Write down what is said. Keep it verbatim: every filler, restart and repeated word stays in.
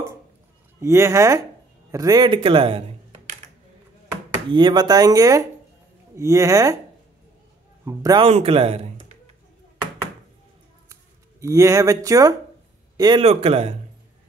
ये है red colour. ये बताएंगे, ये है ब्राउन कलर। ये है बच्चों येलो कलर।